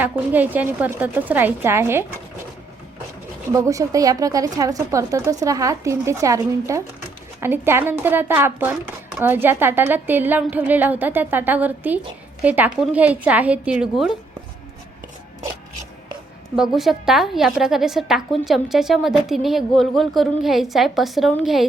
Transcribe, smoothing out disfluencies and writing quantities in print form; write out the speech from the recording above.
टाकून घ्यायचे आणि परततच राहायचं आहे. बघू शकता या प्रकारे छान असं परततच राहा 3 ते 4 मिनटं. आणि त्यानंतर आता आपण ज्या ताटाला तेल लावून ठेवलेला होता त्या ताटावरती हे टाकून घ्यायचं आहे तिळगुळ. बघू शकता या प्रकारे असं टाकून चमच्याच्या मदतीने हे गोल गोल करून घ्यायचं आहे, पसरवून घ्यायचं.